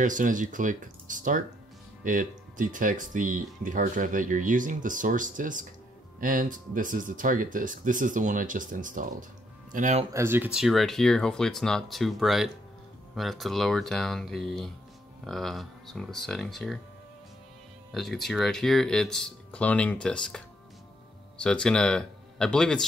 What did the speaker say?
As soon as you click start, it detects the hard drive that you're using, the source disk, and this is the target disk. This is the one I just installed. And now, as you can see right here, hopefully it's not too bright. I'm gonna have to lower down the some of the settings here. As you can see right here, it's cloning disk. So it's gonna, I believe it's